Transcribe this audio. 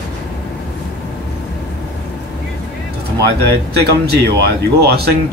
同埋就係即係今次話，如果話升。